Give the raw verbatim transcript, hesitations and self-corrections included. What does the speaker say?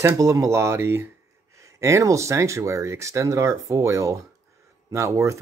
Temple of Malady. Animal Sanctuary, Extended Art Foil. Not worth